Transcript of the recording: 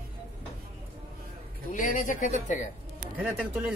তুলে এনেছে ক্ষেতের থেকে। খেতে থেকে তুলে।